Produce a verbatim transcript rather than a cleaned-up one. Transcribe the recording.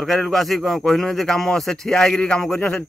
ସରକାରୀ ଲୋକ ଆସି କହିନୁ ଯଦି କାମ, ସେ ଠିଆ ହେଇକିରି କାମ କରିଛନ୍ତି। ସେ।